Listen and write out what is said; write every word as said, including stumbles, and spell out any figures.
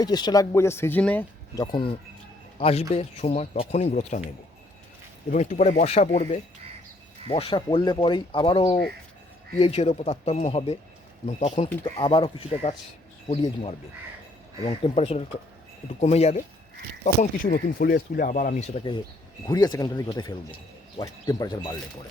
চেষ্টা রাখবো যে সিজনে যখন আসবে সময় তখনই গ্রোথটা নেব। এবং একটু পরে বর্ষা পড়বে, বর্ষা পড়লে পরেই আবারও পিএইচের ওপর তারতম্য হবে এবং তখন কিন্তু আবারও কিছুটা গাছ ফলিয়েজ মারবে এবং টেম্পারেচার একটু কমে যাবে। তখন কিছু নতুন ফলিয়েজ তুলে আবার আমি সেটাকে ঘুরিয়ে সেকেন্ডারি গ্রোথে ফেলবো টেম্পারেচার বাড়লে পরে।